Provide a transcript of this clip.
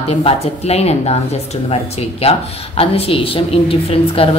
ആദ്യം budget line എന്താണെന്ന് just ഒന്ന് വരച്ച് വെക്കുക. അതിനുശേഷം ഇൻഡിഫറൻസ് കർവ്.